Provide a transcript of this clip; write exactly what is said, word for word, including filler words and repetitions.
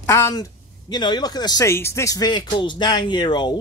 And, you know, you look at the seats, this vehicle's nine year old.